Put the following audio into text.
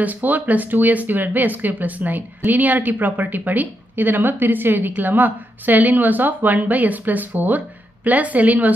Plus 4 plus 2s divided by s square plus 9. Linearity property படி இதை நம்ம பிரித்து எழுதிக்கலாமா? So L inverse of 1 by s plus 4 plus L inverse.